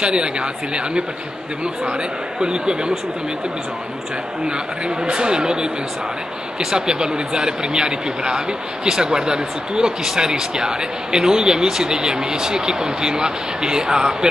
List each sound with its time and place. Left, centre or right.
0.0 s speech: right
2.4 s speech: right
4.5 s speech: right